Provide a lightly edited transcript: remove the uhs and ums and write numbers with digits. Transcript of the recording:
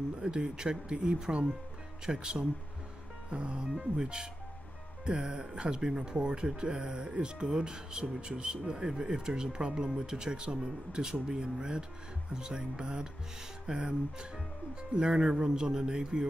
The EPROM checksum, which has been reported is good, so which is if there's a problem with the checksum, this will be in red, I'm saying bad. Learner runs on an AVR.